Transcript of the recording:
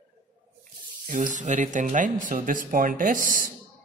Use very thin line. So this point is